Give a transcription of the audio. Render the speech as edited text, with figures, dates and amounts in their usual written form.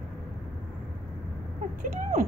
What you doing?